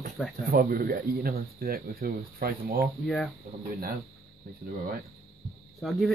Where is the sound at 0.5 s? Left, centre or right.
Right.